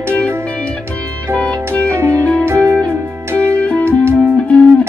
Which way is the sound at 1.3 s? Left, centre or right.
Left.